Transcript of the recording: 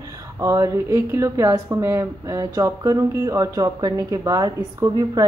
और 1 किलो प्याज को मैं चॉप करूँगी और चॉप करने के बाद इसको भी फ्राई।